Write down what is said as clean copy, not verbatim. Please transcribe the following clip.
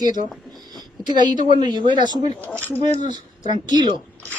Quieto. Este gallito cuando llegó era súper, súper tranquilo.